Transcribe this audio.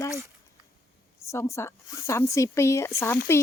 ได้ 2 3 4 ปี 3 ปี